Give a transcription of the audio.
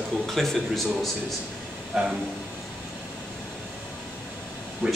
Called Clifford Resources, which